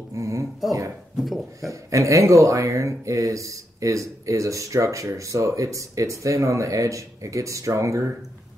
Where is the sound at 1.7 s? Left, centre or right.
Right.